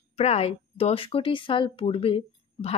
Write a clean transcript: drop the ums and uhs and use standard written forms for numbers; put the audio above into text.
প্রায় 10 কোটি সাল পূর্বে।